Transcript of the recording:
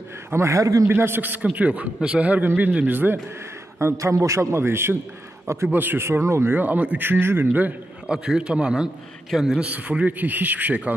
Ama her gün binersek sıkıntı yok. Mesela her gün bindiğimizde hani tam boşaltmadığı için akü basıyor, sorun olmuyor. Ama üçüncü günde akü tamamen kendini sıfırlıyor ki hiçbir şey kalmıyor.